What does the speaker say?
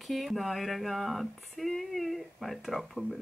Dai ragazzi, ma è troppo bellissimo.